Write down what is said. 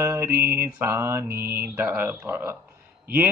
रे सा नी ध प। ये।